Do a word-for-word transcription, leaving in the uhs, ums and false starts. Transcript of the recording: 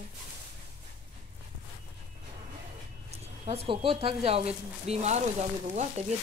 बस कोको थक जाओगे, बीमार हो जाओगे बउआ, तबीयत।